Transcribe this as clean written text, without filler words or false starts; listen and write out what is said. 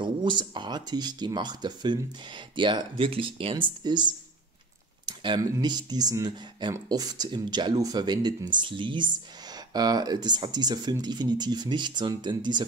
Großartig gemachter Film, der wirklich ernst ist, nicht diesen oft im Giallo verwendeten Sleaze. Das hat dieser Film definitiv nicht, sondern dieser